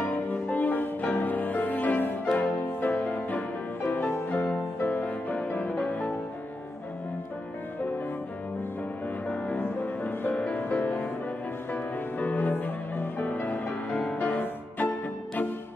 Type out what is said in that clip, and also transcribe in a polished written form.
(no speech)